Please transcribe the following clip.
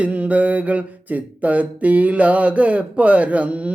ചിന്തകൾ ചിത്തത്തിലാകെ പരന്നു.